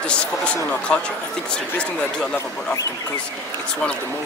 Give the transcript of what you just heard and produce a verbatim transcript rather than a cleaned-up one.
Just focusing on our culture, I think it's the best thing that I do I love about Africa because it's one of the most.